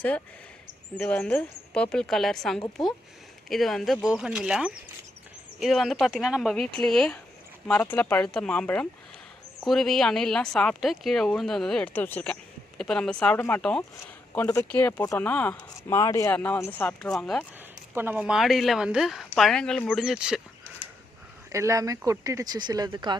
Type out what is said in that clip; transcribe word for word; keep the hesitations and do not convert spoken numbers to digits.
இது வந்து purple colour சங்குப்பூ. இது வந்து போகன்வில்லா. இது வந்து பார்த்திங்கன்னா நம்ம வீட்டிலேயே மரத்தில் பழுத்த மாம்பழம். குருவி அணில்லாம் சாப்பிட்டு கீழே விழுந்து வந்தது எடுத்து வச்சுருக்கேன். இப்போ நம்ம சாப்பிட மாட்டோம், கொண்டு போய் கீழே போட்டோன்னா மாடு யாருன்னா வந்து சாப்பிட்ருவாங்க. இப்போ நம்ம மாடியில் வந்து பழங்கள் முடிஞ்சிடுச்சு, எல்லாமே கொட்டிடுச்சு. சிலது கா.